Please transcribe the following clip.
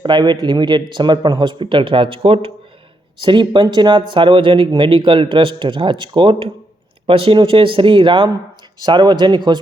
Private limited, Samarpan hospital, Rajkot. Shri Panchnath સાર્વજનિક medical trust, Rajkot. પછીનું છે શ્રી રામ સાર્વજનિક.